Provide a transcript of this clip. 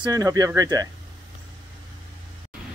Soon. Hope you have a great day.